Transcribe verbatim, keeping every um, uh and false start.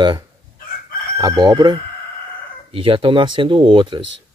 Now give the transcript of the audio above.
Abóbora e já estão nascendo outras.